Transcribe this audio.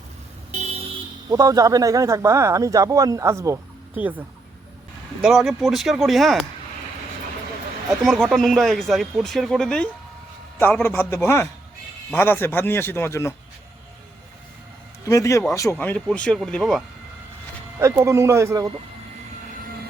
কোথাও যাবে না, এখানেই থাকবা। হ্যাঁ, আমি যাবো আর আসবো, ঠিক আছে? দাঁড়াও, আগে পরিষ্কার করি। হ্যাঁ, আর তোমার ঘরটা নোংরা হয়ে গেছে, আগে পরিষ্কার করে দিই, তারপরে ভাত দেবো। হ্যাঁ, ভাত আছে, ভাত নিয়ে আসি তোমার জন্য। তুমি এদিকে আসো, আমি এটা পরিষ্কার করে দিই। বাবা, এই কত নোংরা হয়েছে দেখো তো।